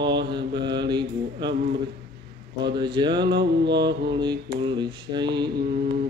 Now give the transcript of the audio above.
بالغ أمره قد جعل الله لكل شيء.